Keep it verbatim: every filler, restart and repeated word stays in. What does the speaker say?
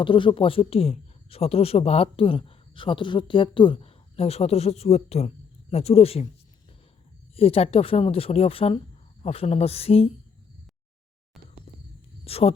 সতেরোশো পঁয়ষট্টি, সতেরোশো বাহাত্তর, সতেরোশো তিয়াত্তর নাকি সতেরোশো চুয়াত্তর না চুরাশি? এই চারটে অপশানের মধ্যে সঠিক option option number C.